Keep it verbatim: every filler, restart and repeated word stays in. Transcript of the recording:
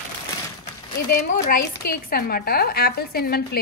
ఇదేమో rice cakes అనమాట, Apple cinnamon.